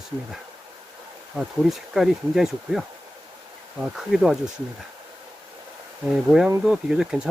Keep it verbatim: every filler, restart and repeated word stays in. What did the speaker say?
있습니다. 아, 돌이 색깔이 굉장히 좋고요. 아, 크기도 아주 좋습니다. 예, 모양도 비교적 괜찮.